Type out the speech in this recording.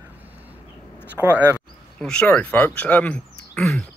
It's quite heavy. I'm sorry, folks.